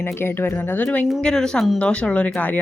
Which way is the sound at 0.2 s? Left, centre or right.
Left.